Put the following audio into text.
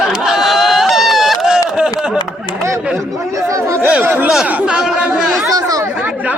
ஏய், ஃபுல்லா.